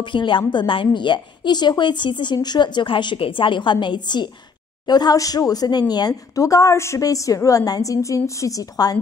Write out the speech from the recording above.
凭两本买米，一学会骑自行车就开始给家里换煤气。刘涛15岁那年，读高二时被选入了南京军区集团。